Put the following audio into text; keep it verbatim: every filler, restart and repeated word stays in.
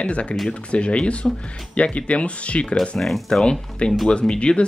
Acredito que seja isso. E aqui temos xícaras, né? Então tem duas medidas.